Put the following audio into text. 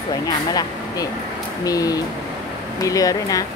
สวยงามไหมล่ะ นี่ มีเรือด้วยนะ